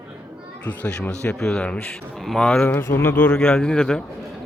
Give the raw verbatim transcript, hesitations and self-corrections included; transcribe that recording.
Tuz taşıması yapıyorlarmış. Mağaranın sonuna doğru geldiğinizde de.